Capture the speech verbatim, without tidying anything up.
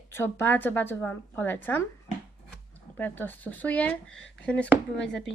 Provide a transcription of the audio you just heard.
Co bardzo, bardzo Wam polecam, bo ja to stosuję. Zamiast kupować za pięć.